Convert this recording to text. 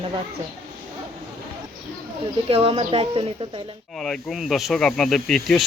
বাচ্চা। যদি কেউ আমার দায়িত্ব নিত তাহলে। আসসালামু আলাইকুম দর্শক, আপনাদের প্রীতি ও।